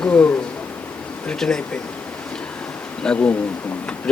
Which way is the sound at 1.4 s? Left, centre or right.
Centre.